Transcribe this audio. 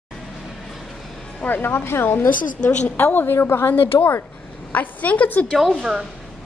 We're at Nob Hill, and there's an elevator behind the door. I think it's a Dover.